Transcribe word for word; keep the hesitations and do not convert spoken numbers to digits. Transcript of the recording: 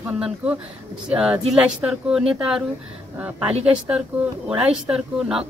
गठबन्धनको जिल्ला स्तरको नेताहरू, पालिका स्तरको, वडा स्तरको,